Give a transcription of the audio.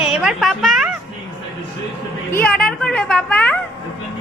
এবার পাপা কি অর্ডার করবে? পাপা?